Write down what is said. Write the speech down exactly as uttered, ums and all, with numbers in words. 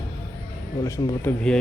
এগুলো সম্ভবত ভিআই।